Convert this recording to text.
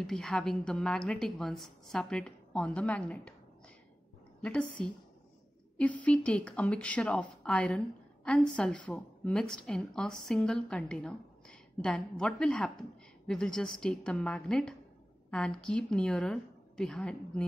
Be having the magnetic ones separate on the magnet. Let us see, if we take a mixture of iron and sulfur mixed in a single container, then what will happen? We will just take the magnet and keep nearer behind.